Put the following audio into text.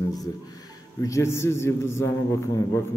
Ücretsiz yıldızname bakımı.